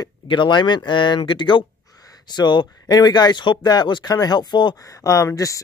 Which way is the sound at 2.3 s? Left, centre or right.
Left.